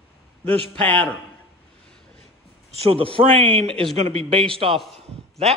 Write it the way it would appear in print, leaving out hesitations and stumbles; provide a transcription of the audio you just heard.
This pattern. So the frame is going to be based off that.